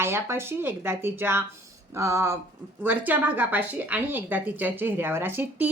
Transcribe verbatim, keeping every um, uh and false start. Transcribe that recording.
पायापाशी, एकदा तिच्या वरच्या भागापाशी आणि एकदा तिच्या चेहऱ्यावर, अशी तीन.